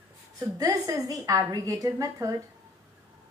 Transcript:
So this is the aggregative method.